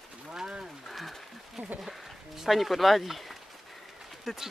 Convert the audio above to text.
Paní podvádí.